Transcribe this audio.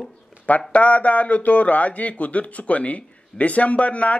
పట్టాదారులతో రాజీ కుదుర్చుకొని December నాటి.